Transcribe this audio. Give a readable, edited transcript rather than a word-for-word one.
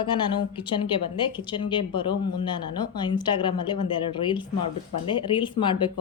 ಆಗ ನಾನು ಕಿಚನ್ಗೆ ಬಂದೆ. ಕಿಚನ್ಗೆ ಬರೋ ಮುನ್ನ ನಾನು ಇನ್ಸ್ಟಾಗ್ರಾಮಲ್ಲಿ ಒಂದೆರಡು ರೀಲ್ಸ್ ಮಾಡಿಬಿಟ್ಟು ಬಂದೆ. ರೀಲ್ಸ್ ಮಾಡಬೇಕು.